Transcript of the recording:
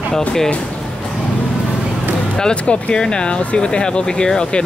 Okay. Now let's go up here now. See what they have over here. Okay,